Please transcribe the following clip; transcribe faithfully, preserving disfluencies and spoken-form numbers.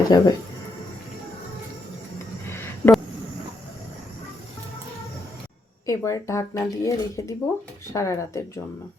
যাবে। এবার ঢাকনা দিয়ে রেখে দিব সারা রাতের জন্য।